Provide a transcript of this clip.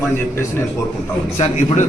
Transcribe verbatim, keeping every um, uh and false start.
అని చెప్పేసి నేను కోరుకుంటాను. సార్, ఇప్పుడు.